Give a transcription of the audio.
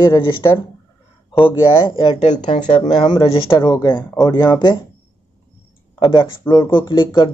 Register हो गया है। Airtel thanks app में हम रजिस्टर हो गए हैं और यहाँ पे अब एक्सप्लोर को क्लिक कर।